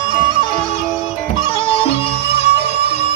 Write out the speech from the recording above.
(no speech)